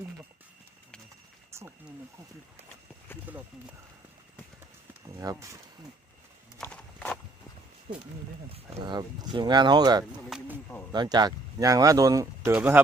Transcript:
นี่ครับ นะครับทีมงานเขาก็ หลังจากย่างมาโดนเติบนะครับ